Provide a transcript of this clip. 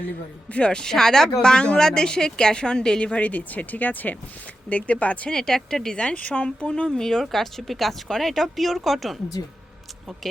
Viewers, সারা বাংলাদেশে cash on delivery দিচ্ছে, ঠিক আছে? দেখতে পাচ্ছেন এটা একটা ডিজাইন, সম্পূর্ণ মিরর কারচুপি কাজ করা, এটাও পিওর কটন। জি। ওকে।